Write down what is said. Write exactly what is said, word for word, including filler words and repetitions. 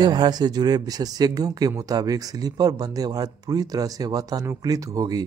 भारत से जुड़े विशेषज्ञों के मुताबिक स्लीपर वंदे भारत पूरी तरह से वातानुकूलित होगी।